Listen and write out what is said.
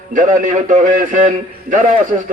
যারা নিহত হয়েছেন, যারা অসুস্থ।